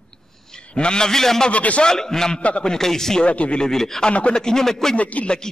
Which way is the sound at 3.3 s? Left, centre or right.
Left.